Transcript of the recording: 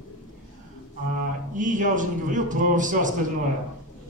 И я уже не говорил про все остальное.